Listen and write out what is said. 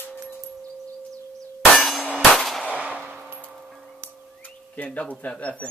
Can't double tap that thing.